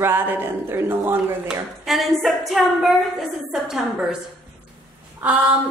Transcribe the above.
Rotted and they're no longer there. And in September, this is September's.